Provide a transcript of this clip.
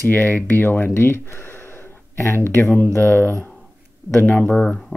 and give them the number.